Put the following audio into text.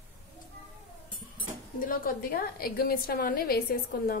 ఇందులో కొద్దిగా ఎగ్ మిశ్రమాన్ని వేసేసుకుందాం.